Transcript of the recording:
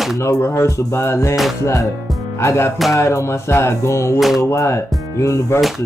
No rehearsal by a landslide. I got pride on my side, going worldwide. Universal.